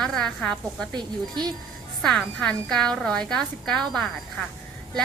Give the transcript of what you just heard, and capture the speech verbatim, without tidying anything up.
ราคาปกติอยู่ที่ สามพันเก้าร้อยเก้าสิบเก้า บาทค่ะ